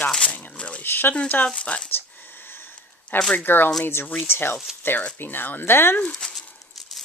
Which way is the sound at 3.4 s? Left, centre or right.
Left.